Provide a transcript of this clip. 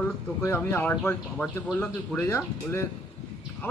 তোকে আমি আরেকবার আবার যে বললাম তুই ঘুরে যা বলে।